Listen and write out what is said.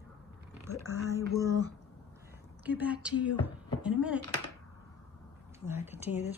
But I will get back to you in a minute when I continue this.